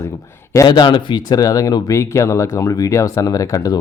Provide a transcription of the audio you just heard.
ഏതാണ് ഫീച്ചർ, അതെങ്ങനെ ഉപയോഗിക്കുക എന്നുള്ളതൊക്കെ നമ്മൾ വീഡിയോ അവസാനം വരെ കണ്ടു നോക്കും.